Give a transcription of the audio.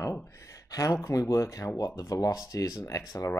How can we work out what the velocities and